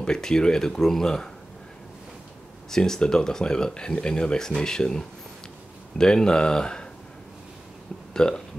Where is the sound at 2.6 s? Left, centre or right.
Centre.